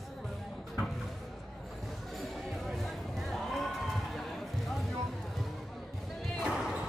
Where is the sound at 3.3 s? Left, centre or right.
Centre.